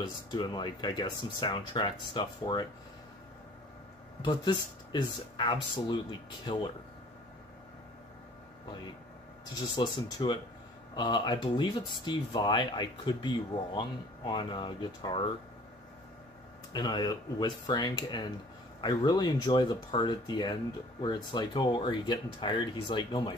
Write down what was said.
Was doing, like, I guess some soundtrack stuff for it. But this is absolutely killer. Like, to just listen to it. I believe it's Steve Vai. I could be wrong on guitar. And I with Frank, and I really enjoy the part at the end where it's like, oh, are you getting tired? He's like, no, my